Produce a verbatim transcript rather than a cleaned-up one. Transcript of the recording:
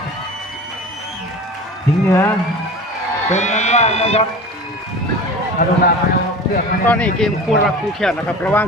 สิงห์เหนือ เป็นนั้นว่านะครับ อารมณ์ ตอนนี้เกมคู่รักคู่แข่งนะครับระหว่าง